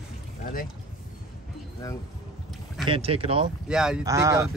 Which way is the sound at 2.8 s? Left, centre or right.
Centre.